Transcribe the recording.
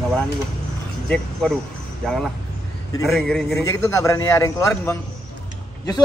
Nggak berani gua. Si Jack, waduh, janganlah. Jadi ngeri. Si Jack itu nggak berani ada yang keluarin, Bang. Joshua.